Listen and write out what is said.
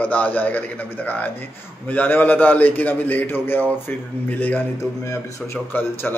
था आ जाएगा, लेकिन अभी तक आया नहीं। मैं जाने वाला था लेकिन अभी लेट हो गया और फिर मिलेगा नहीं, तो मैं अभी सोचा कल चला।